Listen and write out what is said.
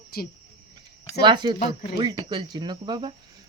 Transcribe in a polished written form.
वास येतो. भाकरी. उलटी कलची नको बाबा.